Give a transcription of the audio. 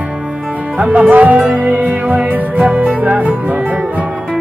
And the highways kept them alive.